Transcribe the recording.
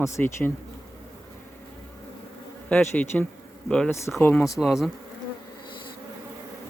Için, her şey için böyle sıkı olması lazım.